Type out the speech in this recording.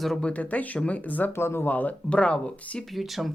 Зробити те, що ми запланували. Браво! Всі п'ють шампанське.